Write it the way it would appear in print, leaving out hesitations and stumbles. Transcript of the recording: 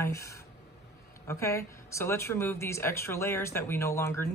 Knife. Okay, so let's remove these extra layers that we no longer